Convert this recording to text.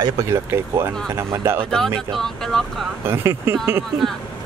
Ay paghilak kay kuan kanang madaot ang makeup. Madaot ato ang peloka. Tama na.